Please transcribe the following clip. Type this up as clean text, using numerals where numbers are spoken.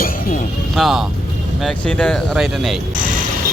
ആ മാക്സിന്റെ റേറ്റ് തന്നെയായി.